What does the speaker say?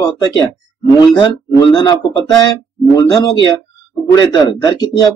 होता है क्या, मूलधन, मूलधन आपको पता है, मूलधन हो गया, गुणे दर, दर कितनी?